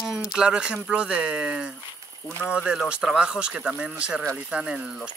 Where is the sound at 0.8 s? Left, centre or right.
Centre.